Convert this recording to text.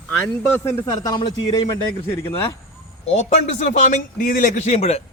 50 saint സ്ഥലത്താണ് നമ്മൾ ചീരയും വെണ്ടയും കൃഷി ചെയ്തിരിക്കുന്നത്. Open business farming രീതിയിൽ കൃഷി ചെയ്യുമ്പോൾ.